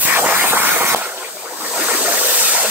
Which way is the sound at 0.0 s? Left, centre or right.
Right.